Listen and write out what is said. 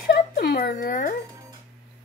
Shot the murderer.